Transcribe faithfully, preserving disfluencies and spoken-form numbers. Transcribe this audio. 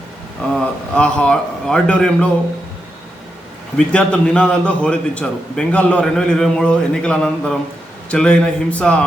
ఆ, ఆ హా- ఆడిటోరియంలో విద్యార్థులు నినాదాలతో హోరెత్తించారు. బెంగాల్లో రెండు వేల ఇరవై మూడు ఎన్నికల అనంతరం చెలరేగిన హింస.